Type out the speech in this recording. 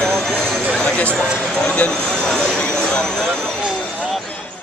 I guess what?